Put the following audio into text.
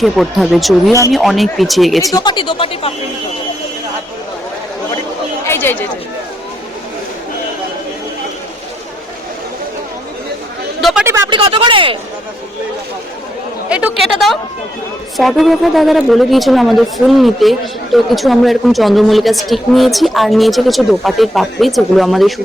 পড়তে হবে, যদিও আমি অনেক পিছিয়ে গেছি। দোপাটি পাপড়ি নিতে হবে। এই যে, এই যে, এই যে। দোপাটি পাপড়ি কত করে? একটু কেটে দাও। ফটোগ্রাফার দাদারা বলে দিয়েছিল আমাদের ফুল নিতে, তো কিছু আমরা এরকম চন্দ্রমল্লিকা স্টিক নিয়েছি আর নিয়েছি কিছু দোপাটির পাপড়ি, যেগুলো আমাদের।